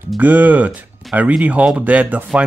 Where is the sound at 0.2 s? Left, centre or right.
Right.